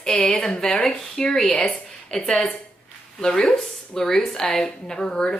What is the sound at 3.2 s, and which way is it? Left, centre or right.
A woman's voice, left.